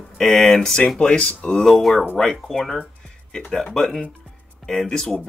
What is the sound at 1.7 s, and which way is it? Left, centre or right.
Speech, centre.